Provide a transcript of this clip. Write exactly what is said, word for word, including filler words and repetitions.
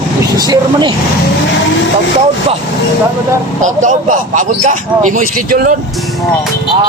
Sir man eh. Taod-taod pa. Taod-taod pa. Pabot ka. Imo schedule nun. Oh.